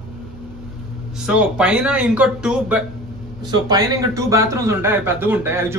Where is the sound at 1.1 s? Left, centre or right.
Centre.